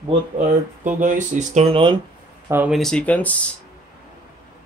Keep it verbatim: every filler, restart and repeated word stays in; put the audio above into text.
Both are two guys is turned on. How many seconds?